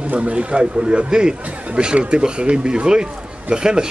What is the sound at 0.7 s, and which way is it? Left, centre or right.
Speech, right.